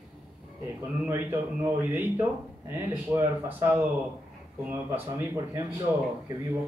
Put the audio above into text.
Con un nuevo videíto, les puede haber pasado, como me pasó a mí, por ejemplo, que vivo.